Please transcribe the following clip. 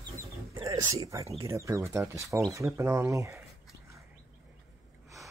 Let's see if I can get up here without this phone flipping on me.